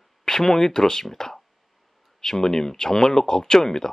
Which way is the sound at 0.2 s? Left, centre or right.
Centre.